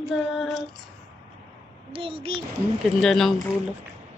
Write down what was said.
Bulak. Ang ganda ng bulak.